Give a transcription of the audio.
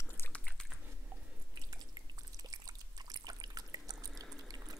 (no speech)